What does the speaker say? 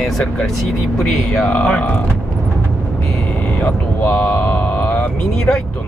それから CD プレイヤー、あとはミニライト。